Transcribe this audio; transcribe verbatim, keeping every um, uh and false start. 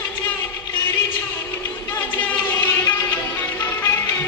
যায়, তারে ছাড়ো না যায়।